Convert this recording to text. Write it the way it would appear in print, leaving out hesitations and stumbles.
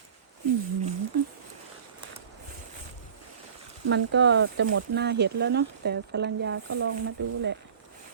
อื้อหือ มันก็จะหมดหน้าเห็ดแล้วเนาะแต่สรัญญาก็ลองมาดูแหละ